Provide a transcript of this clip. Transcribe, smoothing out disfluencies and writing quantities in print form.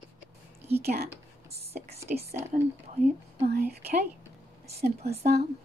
You get 67.5k. As simple as that.